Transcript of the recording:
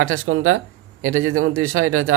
28 কোনটা? এটা যদি 29 হয়, এটা হচ্ছে।